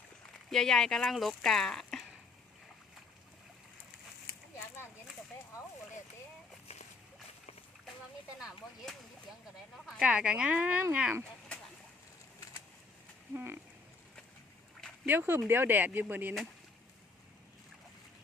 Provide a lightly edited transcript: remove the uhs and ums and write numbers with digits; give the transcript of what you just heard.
ยายๆ กำลังหลกกล้า อยากน้ำเย็นก็ไปเอาแล้วแต่ แต่ว่ามีแต่น้ำบ่เย็นอยู่เถียงก็ได้เนาะ กล้าก็งามงาม เดี๋ยวครึ้มเดี๋ยวแดดอยู่มื้อนี้นะ